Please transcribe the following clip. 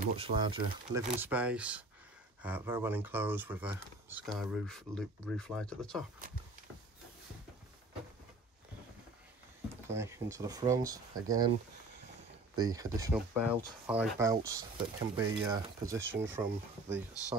Much larger living space, very well enclosed with a Skyroof roof light at the top. Okay, into the front again, the additional belt, 5 belts that can be positioned from the side.